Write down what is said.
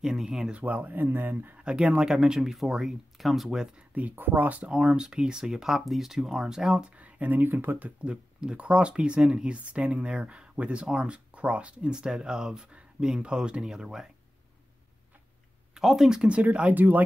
in the hand as well. And then again, like I mentioned before, he comes with the crossed arms piece. So you pop these two arms out, and then you can put the cross piece in, and he's standing there with his arms crossed instead of being posed any other way. All things considered, I do like